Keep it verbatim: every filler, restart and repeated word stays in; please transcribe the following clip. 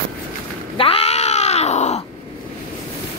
Ah!